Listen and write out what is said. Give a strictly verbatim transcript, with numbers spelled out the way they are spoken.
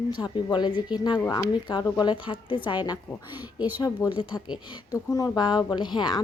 ঝাঁপি বলে যে কি, না গো, আমি কারো গলায় থাকতে চাই না কো, এসব বলতে থাকে। তখন ওর বাবা বলে, হ্যাঁ।